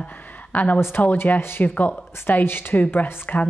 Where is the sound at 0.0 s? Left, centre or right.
Left.